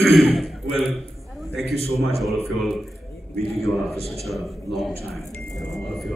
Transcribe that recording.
Well, thank you so much, all of you all, meeting you all after such a long time. All of you.